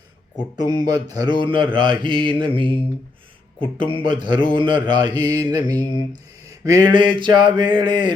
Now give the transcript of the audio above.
कुटुंब धरून राहीन मी, कुटुंब धरून राहीन मी. वेळेच्या वेळे.